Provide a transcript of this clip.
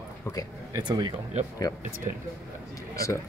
Okay. It's illegal. Yep. Yep. It's pinned. Okay. So.